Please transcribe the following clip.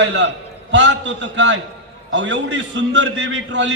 पाहतो तर काय, अहो एवढी सुंदर देवी ट्रॉली.